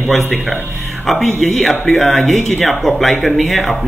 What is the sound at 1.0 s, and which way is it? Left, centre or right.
Speech, centre.